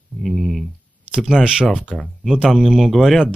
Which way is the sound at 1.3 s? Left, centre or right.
Centre.